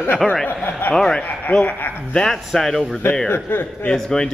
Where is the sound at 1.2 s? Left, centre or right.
Left.